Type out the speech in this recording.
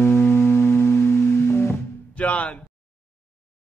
John.